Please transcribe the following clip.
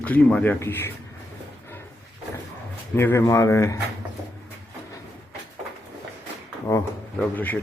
Klimat jakiś. Nie wiem, ale... O, dobrze się